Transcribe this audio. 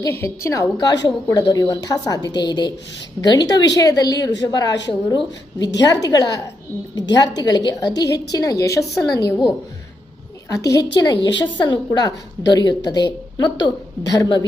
ಹೆಚ್ಚಿನ ಅವಕಾಶವೂ ಕೂಡ ದೊರೆಯುವಂತಹ ಸಾಧ್ಯತೆ ಇದೆ. ಗಣಿತ ವಿಷಯದಲ್ಲಿ ವೃಷಭ ರಾಶಿಯವರು ವಿದ್ಯಾರ್ಥಿಗಳಿಗೆ ಅತಿ ಹೆಚ್ಚಿನ ಯಶಸ್ಸನ್ನು ಕೂಡ ದೊರೆಯುತ್ತದೆ ಮತ್ತು ಧರ್ಮ.